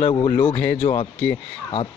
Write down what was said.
लोग हैं जो आपके।